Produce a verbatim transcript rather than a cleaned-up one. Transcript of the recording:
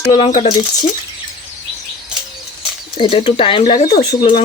শুকনো লঙ্কাটা দিচ্ছি, এটা একটু টাইম লাগে তো শুকনো লঙ্কা।